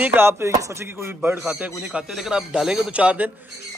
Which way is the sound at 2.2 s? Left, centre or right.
Centre.